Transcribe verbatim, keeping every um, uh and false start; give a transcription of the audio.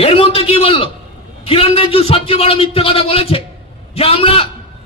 এর মধ্যে কি বললো কিরণ রিজিজু? সবচেয়ে বড় মিথ্যে কথা বলেছে যে আমরা।